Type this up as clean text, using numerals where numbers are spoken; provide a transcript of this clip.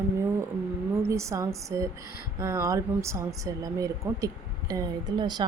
Movie songs, album songs எல்லாமே இருக்கும். இதில்.